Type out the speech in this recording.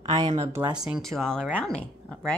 I am a blessing to all around me, right?